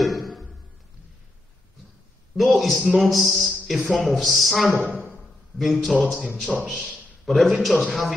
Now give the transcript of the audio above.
Though it's not a form of sermon being taught in church, but every church have.